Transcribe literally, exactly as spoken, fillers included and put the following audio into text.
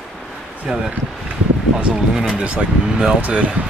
See how that all this aluminum just like melted.